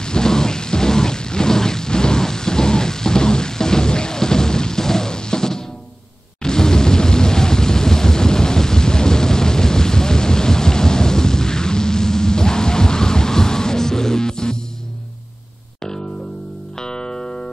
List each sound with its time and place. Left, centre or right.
0.0 s rain: centre
6.4 s thunder: centre
16.7 s music: centre